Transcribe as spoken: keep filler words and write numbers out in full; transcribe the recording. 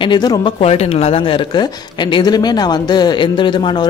And இது ரொம்ப quality நல்லா தாங்க இருக்குது. அண்ட் எதுலையுமே நான் வந்து எந்த விதமான ஒரு